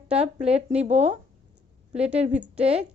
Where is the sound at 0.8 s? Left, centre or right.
Right.